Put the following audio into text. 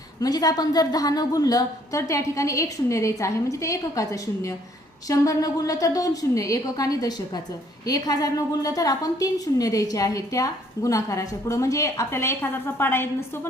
म्हणजेच आपण जर 10 न गुणलं तर त्या ठिकाणी एक शून्य द्यायचं आहे, म्हणजे ते एककाचं शून्य. 100 न गुणलं तर दोन शून्य, एकक आणि दशकाचं. 1000 न गुणलं तर आपण तीन शून्य द्यायचे आहे त्या गुणाकाराच्या पुढं. म्हणजे आपल्याला 1000चा पाडा येत नसतो, पण.